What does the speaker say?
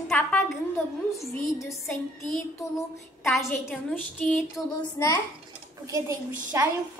Tá apagando alguns vídeos sem título, tá ajeitando os títulos, né? Porque tem o Chaio.